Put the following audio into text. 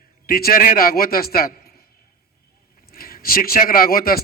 Teacher हे रागवत असतात, शिक्षक रागवत असतात.